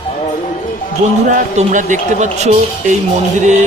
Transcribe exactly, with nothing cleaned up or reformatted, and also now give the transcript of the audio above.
বন্ধুরা, তোমরা দেখতে পাচ্ছ এই মন্দিরে।